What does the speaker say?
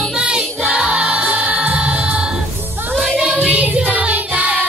Feliz Navidad.